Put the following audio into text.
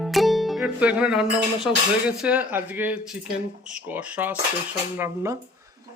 তো এখানে রান্না বান্না সব হয়ে গেছে। আজকে চিকেন কষা স্পেশাল রান্না।